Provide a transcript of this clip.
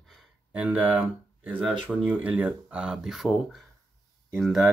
And as I've shown you earlier before, in that